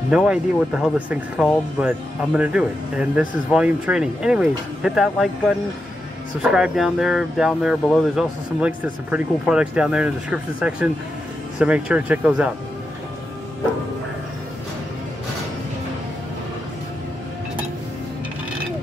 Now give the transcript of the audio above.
No idea what the hell this thing's called, but I'm gonna do it. And this is volume training. Anyways, hit that like button, subscribe down there below. There's also some links to some pretty cool products down there in the description section, so make sure to check those out.